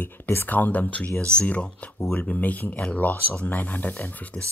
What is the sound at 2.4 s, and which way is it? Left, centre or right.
Speech, left.